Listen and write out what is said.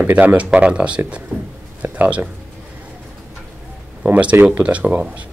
Pitää myös parantaa sitten. Että on se mun mielestä se juttu tässä koko hommassa.